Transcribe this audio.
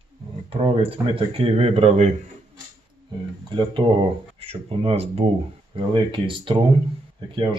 Провід ми такий вибрали для того, щоб у нас був великий струм. Як я вже